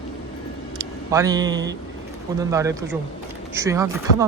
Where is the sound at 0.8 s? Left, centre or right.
Centre.